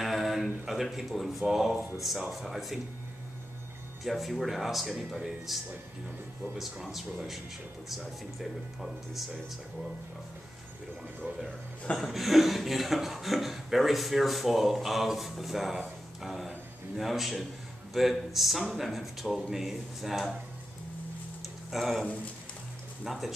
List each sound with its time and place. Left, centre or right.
0.0 s a sound: centre
0.7 s speech: centre
4.0 s speech: centre
12.0 s speech: centre
16.2 s a sound: centre
16.9 s speech: centre
21.7 s speech: centre
23.0 s speech: centre